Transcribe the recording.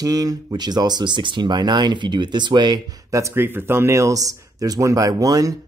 Which is also 16 by 9 if you do it this way. That's great for thumbnails. There's 1 by 1.